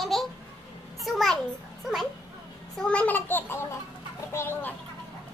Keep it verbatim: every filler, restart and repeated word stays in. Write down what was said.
Suman. Suman? Suman malagkit. Ayan na. Preparing na.